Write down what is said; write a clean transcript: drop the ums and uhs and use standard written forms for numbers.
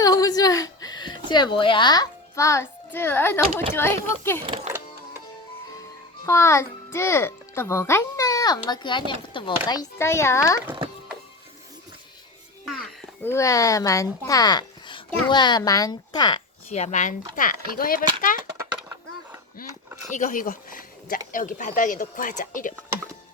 너무 좋아. 지우야 뭐야? 버스. 아, 너무 좋아. 행복해. 버스. 또 뭐가 있나요? 엄마 그 안에 또 뭐가 있어요? 우와, 많다. 우와, 많다. 지우야 많다. 이거 해볼까? 응. 이거. 자, 여기 바닥에 놓고 하자. 이리.